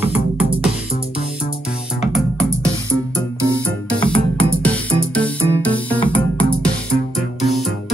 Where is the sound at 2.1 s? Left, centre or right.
Centre.